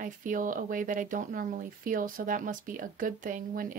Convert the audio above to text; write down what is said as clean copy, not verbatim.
I feel a way that I don't normally feel, so that must be a good thing, when